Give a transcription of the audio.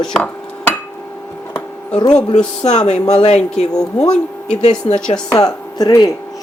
Роблю самий маленький вогонь і десь на часа 3.